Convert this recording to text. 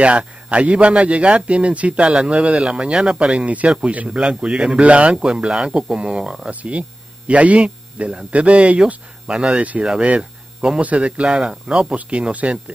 Allí van a llegar, tienen cita a las 9 de la mañana para iniciar juicio. En blanco, llegan en blanco, como así. Y allí, delante de ellos, van a decir, a ver, ¿cómo se declara? No, pues que inocente.